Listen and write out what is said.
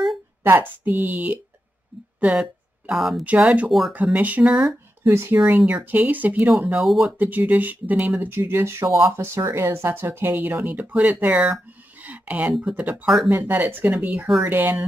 That's the judge or commissioner who's hearing your case. If you don't know what the name of the judicial officer is, that's okay. You don't need to put it there. And put the department that it's going to be heard in.